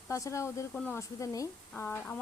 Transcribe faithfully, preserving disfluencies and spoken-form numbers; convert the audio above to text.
তাছাড়া ওদের কোনো অসুবিধা নেই। আর আমার।